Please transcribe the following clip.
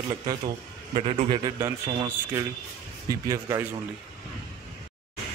लगता है, तो better to get it done from a skilled PPF guys only.